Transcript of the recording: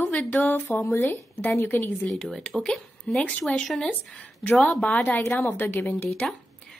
With the formulae, then you can easily do it. Okay. Next question is, draw a bar diagram of the given data.